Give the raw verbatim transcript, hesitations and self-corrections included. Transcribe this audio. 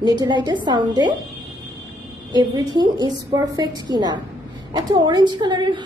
নেটে লাইটের সাউন্ডে everything is perfect কিনা। একটা অরেঞ্জ কালারের।